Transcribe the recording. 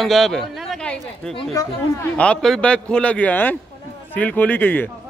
गायब है। ठीक। आपका भी बैग खोला गया है, सील खोली गई है।